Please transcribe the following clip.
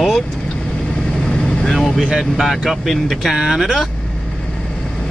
And we'll be heading back up into Canada.